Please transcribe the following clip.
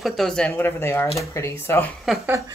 Put those in, whatever they are. They're pretty. So.